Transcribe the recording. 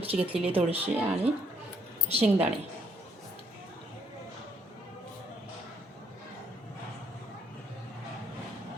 मिरची घेतलेली आहे थोडीशी आणि शेंगदाणे.